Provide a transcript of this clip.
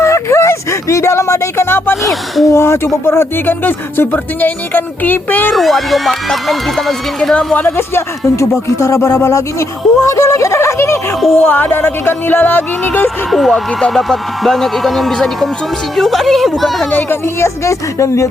Guys, di dalam ada ikan apa nih? Wah, coba perhatikan guys. Sepertinya ini ikan kiper. Waduh, mantap men. Kita masukin ke dalam wadah guys ya. Dan coba kita raba-raba lagi nih. Wah, ada lagi nih. Wah, ada anak ikan nila lagi nih guys. Wah, kita dapat banyak ikan yang bisa dikonsumsi juga nih. Bukan hanya ikan hias guys. Dan lihat.